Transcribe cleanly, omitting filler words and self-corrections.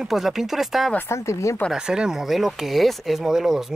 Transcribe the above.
Pues la pintura está bastante bien para hacer el modelo que es. Es modelo